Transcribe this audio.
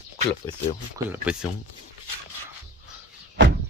큰일 날 뻔했어요. 큰일 날 뻔했어요.